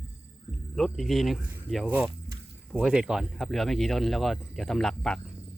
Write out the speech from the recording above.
รถอีกทีนึงเดี๋ยวก็ ผูกให้เสร็จก่อนครับเหลือไม่กี่ต้นแล้วก็เดี๋ยวทำหลักปัก